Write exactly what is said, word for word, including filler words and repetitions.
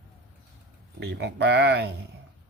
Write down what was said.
บีบลงไป